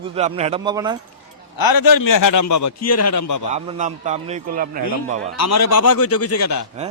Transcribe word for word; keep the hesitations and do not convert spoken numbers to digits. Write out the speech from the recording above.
বুঝলে আপনি হ্যাডাম বাবা না? আরে ধর মিয়া, হ্যাডাম বাবা কি এর হ্যাডাম বাবা? আপনার নাম তো আপনি করলে আপনি হ্যাডাম বাবা। আমারে বাবা কইতে কইছে কেটা? হ্যাঁ।